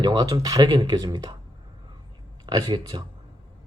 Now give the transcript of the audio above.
영화가 좀 다르게 느껴집니다. 아시겠죠?